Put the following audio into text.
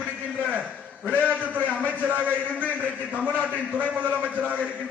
இருக்கின்ற விளையாட்டுத்துறை அமைச்சராக இருந்து இன்றைக்கு தமிழ்நாட்டின் துணை முதலமைச்சராக இருக்கின்ற.